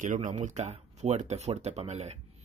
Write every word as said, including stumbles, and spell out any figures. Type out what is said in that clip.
Quiero una multa fuerte, fuerte para Emelec.